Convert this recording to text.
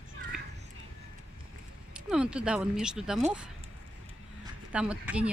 Ну, вон туда, вон между домов. Там вот где нет.